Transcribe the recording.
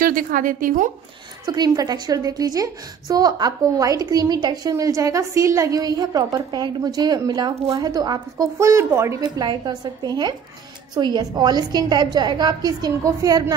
दिखा देती हूँ। सो क्रीम का टेक्सचर देख लीजिए। सो आपको white creamy texture मिल जाएगा, सील लगी हुई है, प्रॉपर पैक्ड मुझे मिला हुआ है, तो आप इसको फुल बॉडी पे अप्लाई कर सकते हैं। So yes, all skin type जाएगा, आपकी स्किन को फेयर बना।